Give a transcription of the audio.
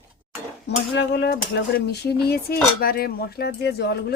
মশলাগুলো ভালো করে মিশিয়ে নিয়েছি। এবারে মশলার যে জলগুলো